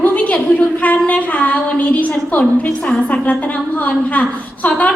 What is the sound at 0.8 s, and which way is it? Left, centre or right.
A woman's voice, left.